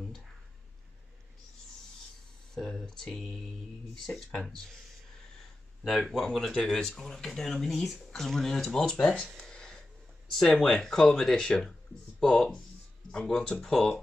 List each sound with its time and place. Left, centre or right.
2.5 s speech: centre
6.0 s speech: centre
6.5 s speech: centre
9.0 s speech: centre
9.5 s a sound: centre
10.3 s speech: centre